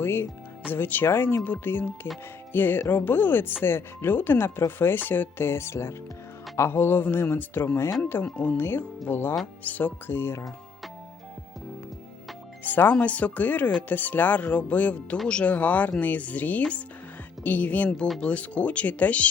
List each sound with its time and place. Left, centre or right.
0.0 s speech: left
0.7 s speech: left
6.7 s speech: left
8.2 s speech: left
9.0 s speech: left
9.6 s speech: left
10.1 s speech: left
12.6 s speech: left
15.5 s speech: left